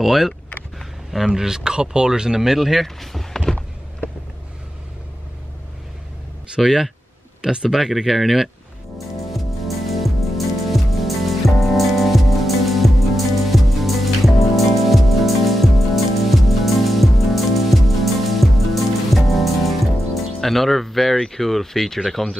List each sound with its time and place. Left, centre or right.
0.0 s speech: centre
6.5 s speech: centre
7.7 s speech: centre
8.9 s music: centre
20.3 s speech: centre